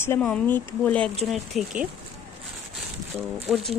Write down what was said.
ছিলাম অমিত বলে একজনের থেকে, তো ওর।